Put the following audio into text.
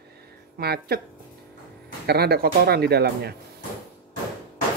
Macet karena ada kotoran di dalamnya.